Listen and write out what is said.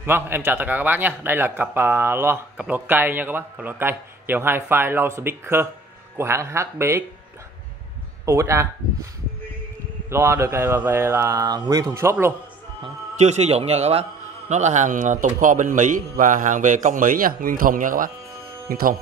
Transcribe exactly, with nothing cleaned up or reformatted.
Vâng, em chào tất cả các bác nhé. Đây là cặp uh, loa, cặp loa cây nha các bác, cặp loa cây dòng Hi-Fi Loud Speaker của hãng hát bê ích u ét a. Loa được này là về là nguyên thùng xốp luôn, chưa sử dụng nha các bác. Nó là hàng tồn kho bên Mỹ và hàng về công Mỹ nha, nguyên thùng nha các bác, nguyên thùng.